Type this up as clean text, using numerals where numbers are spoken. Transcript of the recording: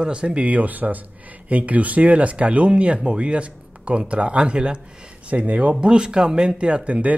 Envidiosas e inclusive las calumnias movidas contra Ángela, se negó bruscamente a atender.